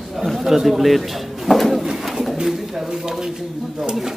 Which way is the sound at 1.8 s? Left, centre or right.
Centre.